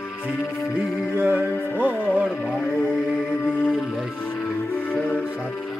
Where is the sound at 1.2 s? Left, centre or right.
Right.